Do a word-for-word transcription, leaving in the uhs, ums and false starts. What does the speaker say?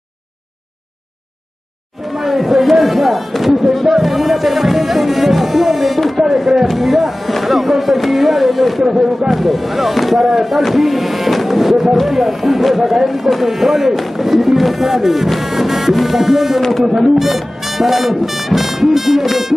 Sistema de enseñanza sustentada en una permanente innovación en busca de creatividad y competitividad de nuestros educandos. Para tal fin, desarrollan cursos académicos mensuales y trimestrales. Ubicación de nuestros alumnos para los círculos de